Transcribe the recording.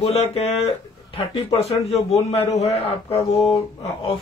बोला कि 30% जो बोन मैरो है आपका वो ऑफ।